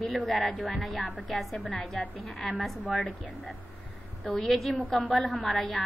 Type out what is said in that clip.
Bill वगैरह जो है ना यहाँ पर कैसे बनाए जाते हैं MS word के अंदर। तो ये जी मुकम्मल हमारा यहाँ।